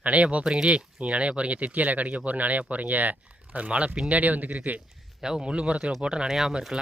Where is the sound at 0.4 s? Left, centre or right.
Centre; by 4.8 s right.